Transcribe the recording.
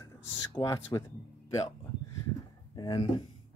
Squats with belt. And